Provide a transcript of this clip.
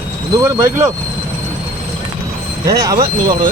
ముందు బైక్లో. ఏ అవ నువ్వు.